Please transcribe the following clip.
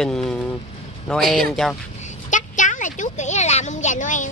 Noel cho. Chắc chắn là chú Kỷ là làm ông già Noel.